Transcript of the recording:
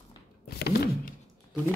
ตัวนี้